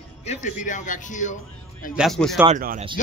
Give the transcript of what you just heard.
Infant B Down got killed. And that's what started all that shit.